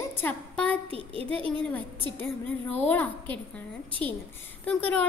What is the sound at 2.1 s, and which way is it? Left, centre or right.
A woman's voice, centre.